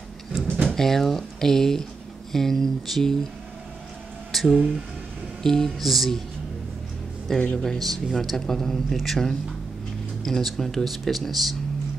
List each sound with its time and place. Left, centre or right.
0.7 s a man's voice: centre
4.3 s speech: centre
7.3 s speech: left
7.6 s a man's voice: centre